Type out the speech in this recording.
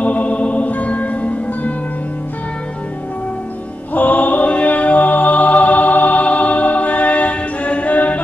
Hold your warm and tender.